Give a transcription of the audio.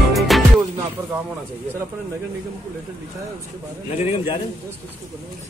योजना पर काम होना चाहिए। सर, अपने नगर निगम को लेटर लिखा है, उसके बारे में नगर निगम जा रहे हैं। जस्ट उसको।